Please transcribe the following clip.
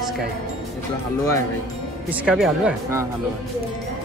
इसका है। ये तो हलवा है भाई। इसका भी हलवा है? हाँ, हलवा है।